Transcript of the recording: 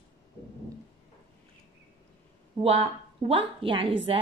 و يعني.